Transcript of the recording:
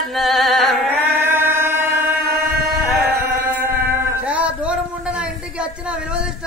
దూరం ఉండ నా ఇంటికి వచ్చిన విలువ.